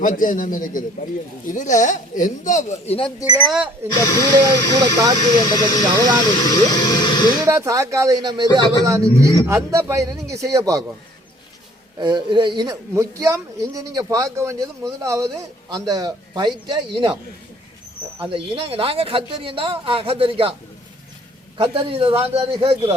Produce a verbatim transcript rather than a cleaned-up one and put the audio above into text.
பச்சை இனம் இருக்குது. இதுல எந்த இனத்தில இந்த பீடைகள் கூட தாக்குது என்றதை நீங்க அவதானிச்சு, பீடை தாக்காத இனம் எது அவதானிச்சு அந்த பயிரை நீங்க செய்ய பார்க்கணும். அஹ் இது இன முக்கியம். இங்கே நீங்கள் பார்க்க வேண்டியது முதலாவது அந்த பயிற்ற இனம். அந்த இனம் நாங்கள் கத்தரின்னா கத்தரிக்காய் கத்தரி இதை தான் கேட்கிறோம்.